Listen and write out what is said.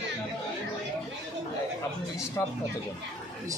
আপনি স্টাফ কতজন?